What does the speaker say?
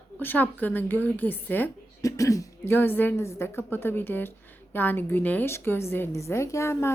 O şapkanın gölgesi gözlerinizi de kapatabilir. Yani güneş gözlerinize gelmez.